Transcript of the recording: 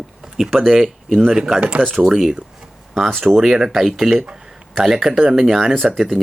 ഇപ്പം ദേ ഇന്നൊരു കടുത്ത സ്റ്റോറി ചെയ്തു. ആ സ്റ്റോറിയുടെ ടൈറ്റിൽ തലക്കെട്ട് കണ്ട് ഞാനും സത്യത്തിൽ.